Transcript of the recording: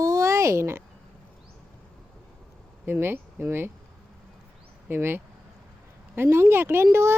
วยน่ะ เห็นไหมเห็นไหม เห็นไหม แล้วน้องอยากเล่นด้ว